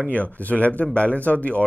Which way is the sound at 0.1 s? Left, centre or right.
Left.